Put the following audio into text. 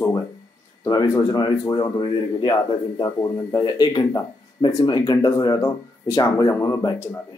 सो गए। तो मैं भी सोच रहा हूँ मैं भी सो जाऊँ थोड़ी देर के लिए, आधा घंटा, पौन घंटा या 1 घंटा, मैक्सिमम 1 घंटा सो जाता हूँ। फिर शाम को जाऊँगा मैं बाइक चलाने।